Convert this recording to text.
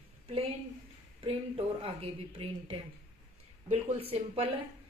Plain print और आगे भी प्रिंट है, बिल्कुल सिंपल है।